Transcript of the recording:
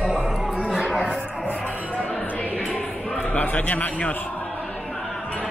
Baksonya maknyos.